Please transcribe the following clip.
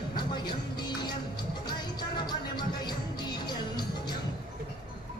ನಮ್ಮ MDN, ರೈತರ ಮನೆ ಮಗ MDN.